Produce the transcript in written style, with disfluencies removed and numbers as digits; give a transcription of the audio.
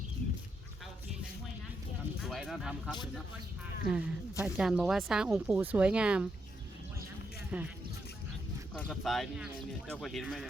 ทำสวยนะทำครับเลยนะ พระอาจารย์บอกว่าสร้างองค์ปู่สวยงาม ก็สายนี่ไงเนี่ยเจ้าก็เห็นไหมเนี่ย